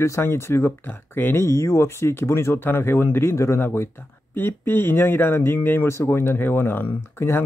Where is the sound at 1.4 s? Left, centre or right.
Left.